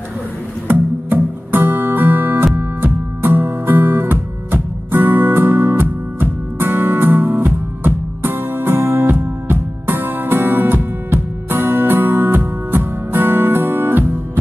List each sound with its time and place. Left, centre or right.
0.7 s music: right